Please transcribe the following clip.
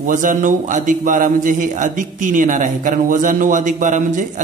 वजा 9 अधिक 12 म्हणजे हे अधिक 3 येणार आहे, कारण वजा 9 अधिक 12 म्हणजे.